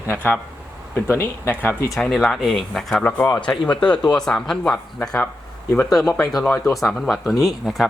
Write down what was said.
นะครับ เป็นตัวนี้นะครับที่ใช้ในร้านเองนะครับ แล้วก็ใช้อินเวอร์เตอร์ตัว 3,000 วัตต์นะครับอินเวอร์เตอร์หม้อแปลงโทรลอยตัว 3,000 วัตต์ตัวนี้นะครับ